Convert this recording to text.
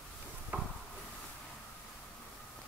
(no speech)